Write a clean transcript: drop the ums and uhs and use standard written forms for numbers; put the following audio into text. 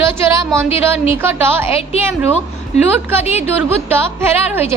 କ୍ଷୀରଚୋରା ମନ୍ଦିର ନିକଟ ଏଟିଏମ୍ରୁ ଲୁଟ୍ କରି ଦୁର୍ବୃତ୍ତ ଫେରାର ହୋଇଯାଇଛି।